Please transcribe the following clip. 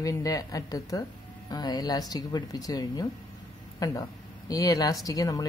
സ്ലീവിന്റെ അറ്റത്ത് എലാസ്റ്റിക് പിടിപ്പിച്ചു കഴിഞ്ഞു. കണ്ടോ, ഈ എലാസ്റ്റിക് നമ്മൾ